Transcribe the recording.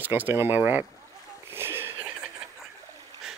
Just gonna stand on my rock.